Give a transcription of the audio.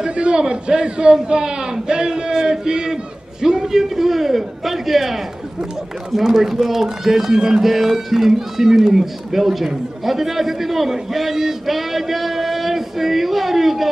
Номер Джейсон Ван Дейле, Team Сюмнінг, Бельгія. Number 12, Jason Van Dale, Team Simunings, Belgium. 11 номер Яніс Дайдерс, Іларіус.